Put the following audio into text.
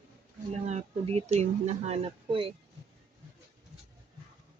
Wala nga po dito yung hinahanap ko eh.